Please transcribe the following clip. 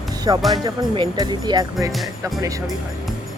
সবার যখন মেন্টালিটি এক হয়ে যায় তখন এসবই হয়।